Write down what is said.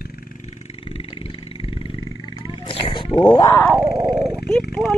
Wow,